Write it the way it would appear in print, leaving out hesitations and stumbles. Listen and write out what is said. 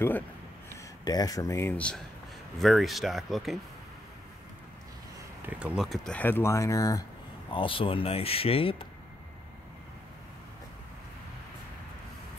To it. Dash remains very stock looking. Take a look at the headliner, also in nice shape.